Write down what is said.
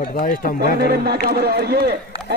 इस टाइम। और ये।